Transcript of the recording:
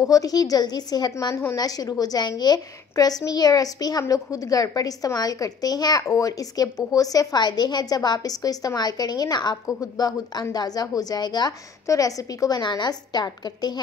बहुत ही जल्दी सेहतमंद होना शुरू हो जाएंगे। ट्रस्ट मी, ये रेसिपी हम लोग खुद घर पर इस्तेमाल करते हैं और इसके बहुत से फ़ायदे हैं। जब आप इसको इस्तेमाल करेंगे ना, आपको खुद ब खुद अंदाज़ा हो जाएगा। तो रेसिपी को बनाना स्टार्ट करते हैं।